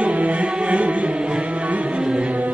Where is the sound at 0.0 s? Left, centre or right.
Right.